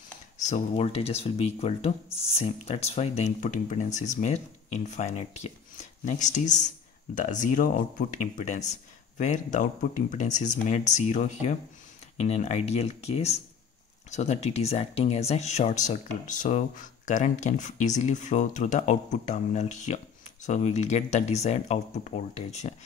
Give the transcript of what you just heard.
So voltages will be equal to same. That's why the input impedance is made infinite here. Next is the zero output impedance, where the output impedance is made zero here in an ideal case, so that it is acting as a short circuit. So current can easily flow through the output terminal here. So we will get the desired output voltage.